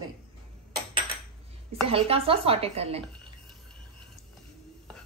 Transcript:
इसे हल्का सा सौटे कर लें।